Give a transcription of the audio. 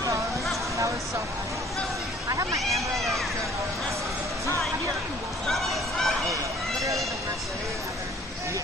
That was so funny. I have my Amber Alert turned on. Have you ever been woken up? Literally the worst thing ever.